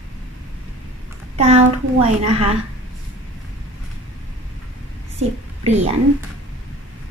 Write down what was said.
9ถ้วยนะคะ 10เหรียญ